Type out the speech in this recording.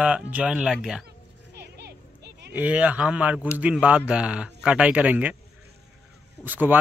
Join लग गया। ये हम और कुछ दिन बाद कटाई करेंगे, उसको बाद।